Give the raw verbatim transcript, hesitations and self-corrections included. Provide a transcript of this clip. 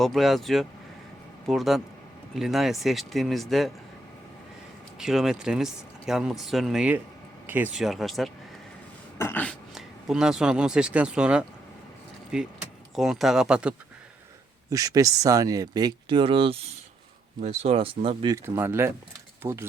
Kobra yazıyor. Buradan Lina'yı seçtiğimizde kilometremiz yanma sönmeyi kesiyor arkadaşlar. Bundan sonra bunu seçtikten sonra bir kontağı kapatıp üç beş saniye bekliyoruz ve sonrasında büyük ihtimalle bu.